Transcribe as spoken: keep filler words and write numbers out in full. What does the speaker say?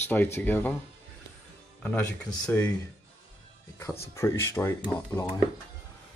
Stay together, and as you can see, it cuts a pretty straight line.